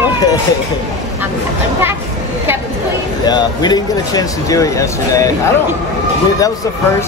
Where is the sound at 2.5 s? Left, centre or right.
Centre.